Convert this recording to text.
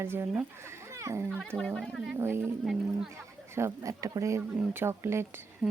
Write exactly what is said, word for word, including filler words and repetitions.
জন্য। তো ওই সব একটা করে চকলেট।